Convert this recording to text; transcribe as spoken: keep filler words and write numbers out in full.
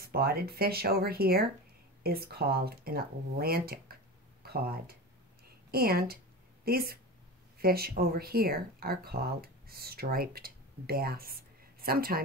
Spotted fish over here is called an Atlantic cod. And these fish over here are called striped bass. Sometimes